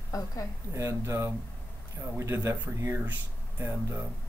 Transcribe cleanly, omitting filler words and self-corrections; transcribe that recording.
Okay. And we did that for years. And